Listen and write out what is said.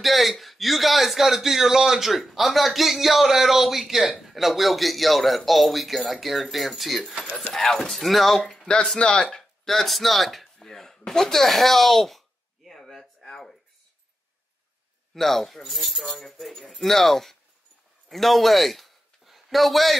Day, you guys got to do your laundry. I'm not getting yelled at all weekend. And I will get yelled at all weekend. I guarantee you. That's Alex. No, that's not. That's not. Yeah. What the hell? Yeah, that's Alex. No. From him throwing a fit yesterday. No. No way. No way.